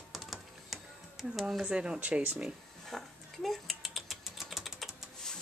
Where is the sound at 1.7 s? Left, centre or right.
Centre.